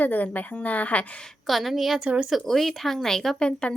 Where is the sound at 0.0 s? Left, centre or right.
Left.